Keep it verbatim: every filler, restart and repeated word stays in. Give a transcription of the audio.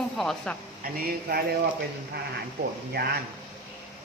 ห่อสัก อันนี้ก็เรียกว่าเป็นอาหารโปรดวิญญาณ